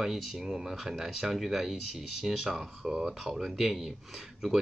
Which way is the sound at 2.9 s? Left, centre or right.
Centre.